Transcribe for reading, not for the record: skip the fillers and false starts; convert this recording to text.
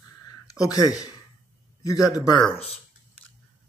Okay, you got the barrels.